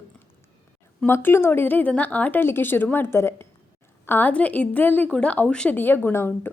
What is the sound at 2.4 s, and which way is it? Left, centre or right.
A woman's voice, left.